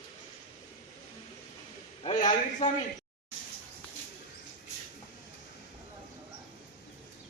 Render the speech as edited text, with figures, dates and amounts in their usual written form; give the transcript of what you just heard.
Yadagiri Swamy.